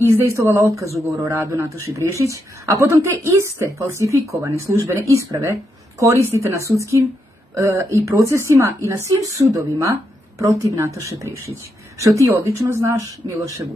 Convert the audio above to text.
Izdejstvovala otkaz ugovora o radu Nataši Prišić, a potom te iste falsifikovane službene isprave koristite na sudskim i procesima i na svim sudovima protiv Nataše Prišić. Što ti odlično znaš, Miloše.